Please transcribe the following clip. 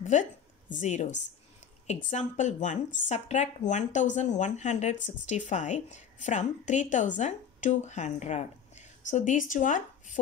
with zeros. Example 1, subtract 1165 from 3200. So these two are